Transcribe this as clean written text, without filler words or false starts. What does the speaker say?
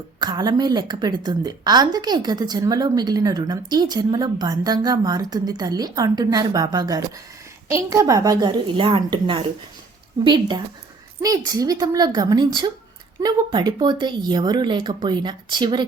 కాలమే లెక్క పెడుతుంది. అందుకే గత జన్మలో మిగిలిన రుణం ఈ జన్మలో బంధంగా మారుతుంది తల్లి అంటున్నారు బాబాగారు. ఇంకా బాబాగారు ఇలా అంటున్నారు, బిడ్డ, నీ జీవితంలో గమనించు, నువ్వు పడిపోతే ఎవరూ లేకపోయినా చివరికి.